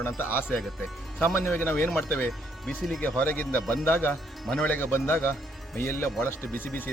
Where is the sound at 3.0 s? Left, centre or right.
Left.